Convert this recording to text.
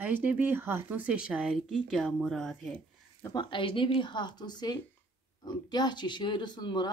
अजनबी हाथों से शायर की क्या मुराद है? दपान अजनबी हाथों से क्या شٲعرٕ سُنٛد مُراد۔